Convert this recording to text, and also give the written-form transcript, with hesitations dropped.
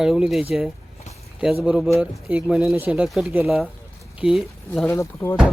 आळवणी द्यायची आहे. त्याचबरोबर एक महिन्यानं शेंडा कट केला की झाडाला फुटवा.